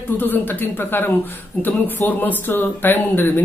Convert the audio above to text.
2013 ప్రకారం ఇంతకుముందు 4 months time ఉండేది.